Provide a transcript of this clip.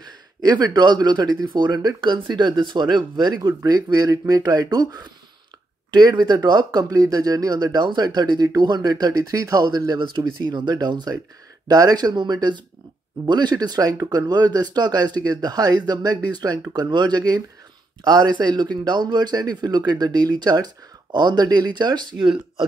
If it drops below 33,400, consider this for a very good break where it may try to trade with a drop, complete the journey on the downside. 33,200, 33,000 levels to be seen on the downside. Directional movement is bullish. It is trying to converge. The stochastic at the highs. The MACD is trying to converge again. RSI looking downwards, and if you look at the daily charts, on the daily charts, you will